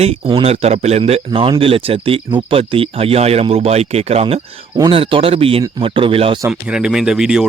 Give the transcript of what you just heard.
Owner தரப்பிலிருந்து 4,35,000 ரூபாய் கேட்குறாங்க. ஓனர் தொடர்பு எண் மற்றும் விலாசம் இரண்டுமே இந்த வீடியோ.